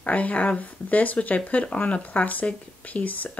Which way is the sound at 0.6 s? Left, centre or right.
Left.